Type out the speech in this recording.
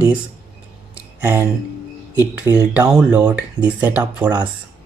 This and it will download the setup for us.